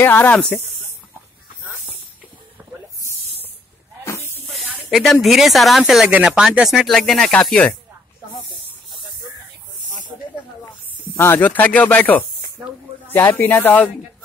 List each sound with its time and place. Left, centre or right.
0.0 s speech: left
4.9 s speech: centre
6.0 s speech: centre
11.1 s speech: left